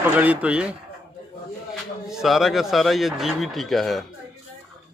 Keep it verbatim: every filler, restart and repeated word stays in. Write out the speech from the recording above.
पकड़िए तो ये सारा का सारा ये जीबीटी का है।